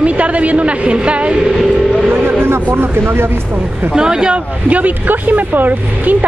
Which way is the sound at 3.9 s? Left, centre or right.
Right.